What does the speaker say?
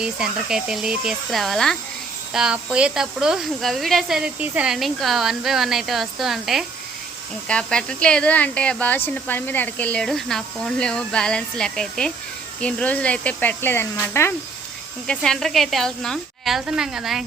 ఈ సెంటర్కి అయితే వెళ్ళి తీసుకురావాలా. ఇంకా పోయేటప్పుడు ఇంకా వీడియోస్ అయితే తీసానండి. ఇంకా 1 by 1 అయితే వస్తూ ఉంటే ఇంకా పెట్టట్లేదు. అంటే బాగా చిన్న పని మీద ఎక్కడికి వెళ్ళాడు, నా ఫోన్లో ఏమో బ్యాలెన్స్ లేక అయితే ఇన్ని రోజులు అయితే పెట్టలేదన్నమాట. ఇంకా సెంటర్కి అయితే వెళ్తున్నాం కదా.